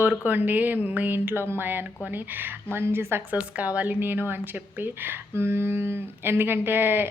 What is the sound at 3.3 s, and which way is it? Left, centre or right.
A woman's voice, right.